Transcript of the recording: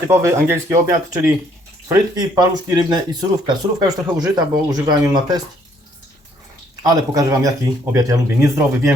Typowy angielski obiad, czyli frytki, paluszki rybne i surówka. Surówka już trochę użyta, bo używałem ją na test, ale pokażę Wam, jaki obiad ja lubię. Niezdrowy, wiem.